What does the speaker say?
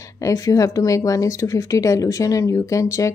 If you have to make 1:50 dilution, and you can check.